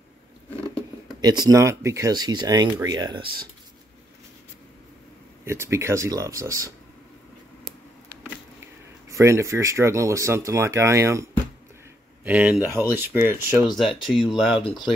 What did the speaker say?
It's not because he's angry at us. It's because he loves us. Friend, if you're struggling with something like I am, and the Holy Spirit shows that to you loud and clear,